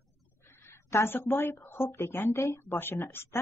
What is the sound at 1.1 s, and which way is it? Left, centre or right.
Speech, left.